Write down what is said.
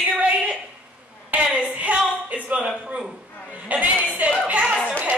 Reinvigorated, and his health is going to improve. And then he said, Pastor has